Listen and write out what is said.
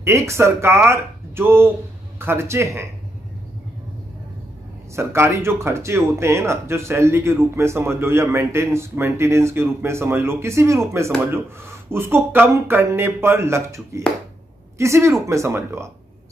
एक सरकार जो खर्चे हैं, सरकारी जो खर्चे होते हैं ना, जो सैलरी के रूप में समझ लो या मेंटेनेंस के रूप में समझ लो, किसी भी रूप में समझ लो, उसको कम करने पर लग चुकी है। किसी भी रूप में समझ लो आप।